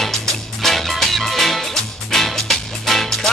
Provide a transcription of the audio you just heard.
(no speech)